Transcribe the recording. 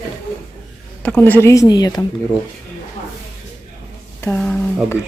Так вони ж різні є там. Панировки. Так. Обычно.